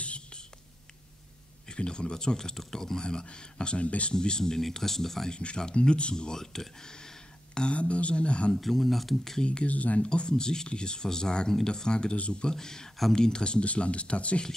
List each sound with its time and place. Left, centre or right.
0.0 s whispering: left
1.7 s speech: left
3.0 s speech: centre
4.1 s speech: centre
5.3 s speech: left
7.7 s speech: left
8.5 s speech: centre
9.4 s speech: left
9.7 s speech: left
10.0 s speech: left